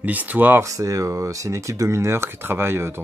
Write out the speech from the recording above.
L'histoire, c'est une équipe de mineurs qui travaille dans